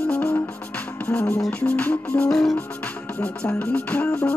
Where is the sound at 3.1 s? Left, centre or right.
Centre.